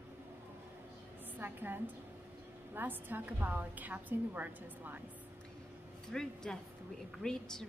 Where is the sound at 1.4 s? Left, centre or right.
Right.